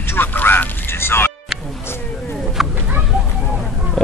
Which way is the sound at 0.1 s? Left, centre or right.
Left.